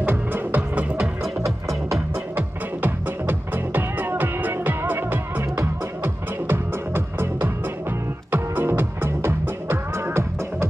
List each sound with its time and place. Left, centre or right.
0.0 s music: right
1.4 s music: right
2.3 s music: right